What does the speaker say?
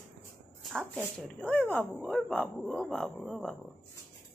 आप कैसे उठ गए? ओए बाबू, ओए बाबू, ओ बाबू, ओ बाबू।